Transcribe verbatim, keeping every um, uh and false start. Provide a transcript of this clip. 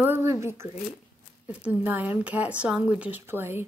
It would be great if the Nyan Cat song would just play.